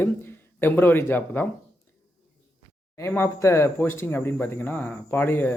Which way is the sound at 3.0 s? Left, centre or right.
Left.